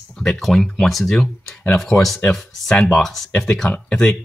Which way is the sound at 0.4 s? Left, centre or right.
Centre.